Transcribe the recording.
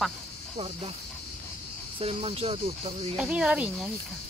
Guarda, se l'è mangiata tutta praticamente. È finita la pigna, Chicca.